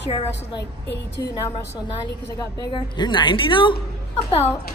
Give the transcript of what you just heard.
Year I wrestled like 82, now I'm wrestling 90 because I got bigger. You're 90 now? About.